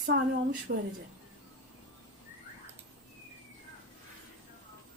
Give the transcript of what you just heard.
Saniye olmuş böylece.